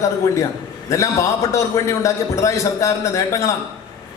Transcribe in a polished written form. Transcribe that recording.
വേണ്ടിയാണ്. ഇതെല്ലാം പാവപ്പെട്ടവർക്ക് വേണ്ടി ഉണ്ടാക്കിയ പിണറായി സർക്കാരിന്റെ നേട്ടങ്ങളാണ്.